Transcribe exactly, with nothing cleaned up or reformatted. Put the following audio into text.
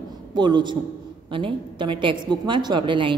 બોલું છું અને તમે ટેક્સ્ટ બુક વાંચો, આપણે લાઈન.